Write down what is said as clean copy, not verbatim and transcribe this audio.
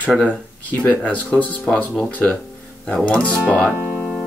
Try to keep it as close as possible to that one spot.